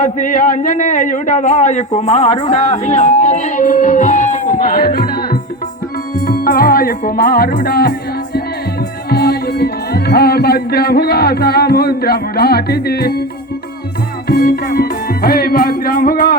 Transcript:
శ్రీ ఆంజనేయుడ వాయు కుమారుడా, వాయు కుమారుడా, భద్రముగా సముద్రము దాటిది, భద్రముగా.